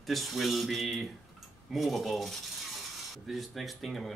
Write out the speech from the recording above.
This will be movable. This is the next thing I'm